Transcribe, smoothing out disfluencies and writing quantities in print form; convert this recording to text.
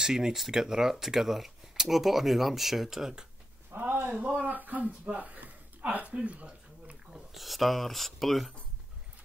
Needs to get their act together. Oh, I bought a new lampshade, Dick. Aye, Laura Kunsbach. Ah, Kunsbach, what do you call it? Stars, blue.